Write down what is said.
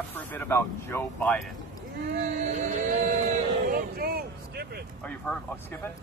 For a bit about Joe Biden. Skip it. Oh, you've heard of? Oh, skip it?